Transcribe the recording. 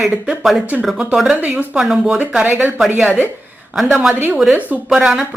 எடுத்து பளிச்சுன்னு இருக்கும். தொடர்ந்து யூஸ் பண்ணும்போது கரைகள் படியாது. அந்த மாதிரி ஒரு சூப்பரான.